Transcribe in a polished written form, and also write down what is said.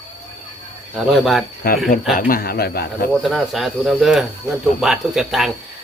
500 บาท ครับเพิ่นฝากมา500 บาทครับ อนุโมทนาสาธุนำเด้อเงินทุกบาททุกสตางค์